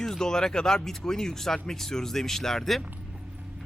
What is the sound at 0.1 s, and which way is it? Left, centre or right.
Speech, left.